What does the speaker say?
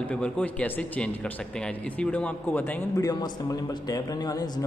Wallpaper को कैसे change कर सकते हैं। इसी वीडियो में आपको बताएंगे। वीडियो में simple simple step रहने वाले हैं।